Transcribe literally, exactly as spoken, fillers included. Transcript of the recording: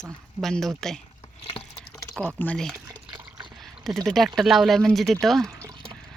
बंद होतं आहे कॉकमध्ये. तर तिथं ट्रॅक्टर लावला आहे, म्हणजे तिथं.